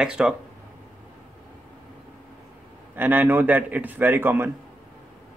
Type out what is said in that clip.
Next stock, and I know that it's very common.